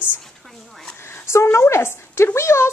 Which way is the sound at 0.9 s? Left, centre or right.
Left.